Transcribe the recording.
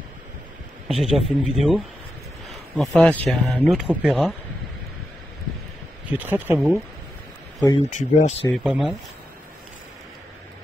J'ai déjà fait une vidéo. En face, il y a un autre opéra qui est très très beau. Pour les youtubeurs, c'est pas mal.